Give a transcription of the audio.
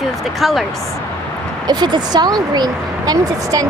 Of the colors. If it's a solid green, that means it's done.